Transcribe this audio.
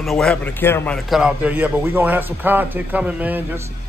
Don't know what happened. The camera might have cut out there. Yeah, but we gonna have some content coming, man. Just